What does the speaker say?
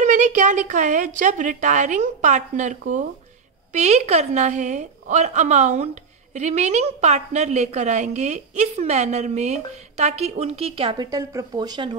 मैंने क्या लिखा है, जब रिटायरिंग पार्टनर को पे करना है और amount remaining partner लेकर आएंगे इस मैनर में ताकि उनकी कैपिटल प्रपोर्शन।